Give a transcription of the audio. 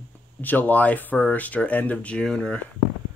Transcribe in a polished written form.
July 1st or end of June or